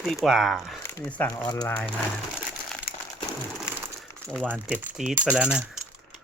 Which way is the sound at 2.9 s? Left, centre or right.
Left.